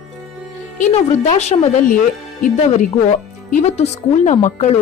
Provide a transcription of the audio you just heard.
ಇನ್ನು ವೃದ್ಧಾಶ್ರಮದಲ್ಲಿ ಇದ್ದವರಿಗೂ ಇವತ್ತು ಸ್ಕೂಲ್ನ ಮಕ್ಕಳು.